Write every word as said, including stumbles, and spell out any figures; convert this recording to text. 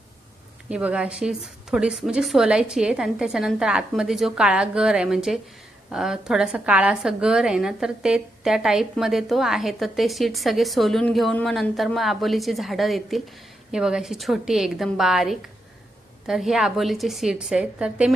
हे बघा, अशी थोडी म्हणजे सोलायची आहेत आणि त्याच्यानंतर आतमध्ये जो काळा गर आहे, म्हणजे थोडासा काळा असा गर आहे ना, तर ते त्या टाईपमध्ये तो आहे. तर ते सीट सगळे सोलून घेऊन मग नंतर मग आबोलीची झाडं येतील. हे बघा, अशी छोटी आहे एकदम बारीक. तर हे आबोलीचे सीड्स आहेत. तर ते मी.